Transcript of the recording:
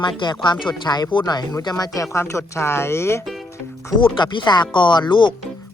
มาแจกความฉดฉายพูดหน่อย หนูจะมาแจกความฉดฉาย พูดกับพี่สากรลูก